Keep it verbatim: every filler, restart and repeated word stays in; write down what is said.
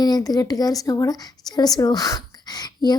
నేను ఎంత గట్టిగా అరిసినా కూడా చాలా స్లోగా.